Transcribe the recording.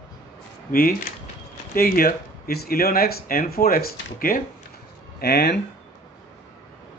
We take here it's 11x and 4x, okay, and.